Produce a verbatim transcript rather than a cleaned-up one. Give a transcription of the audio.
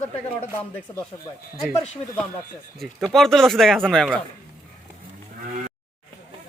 টাকা লটের দাম দেখছে দর্শক ভাই, একবার সীমিত দাম রাখছে। জি, তো পরবর্তী দর্শক দেখা হাসান ভাই আমরা।